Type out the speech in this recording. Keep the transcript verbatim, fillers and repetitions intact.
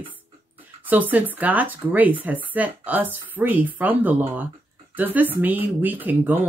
So since God's grace has set us free from the law, does this mean we can go